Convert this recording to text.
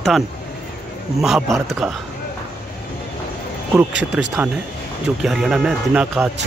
स्थान महाभारत का कुरुक्षेत्र स्थान है, जो कि हरियाणा में दिनाकाच।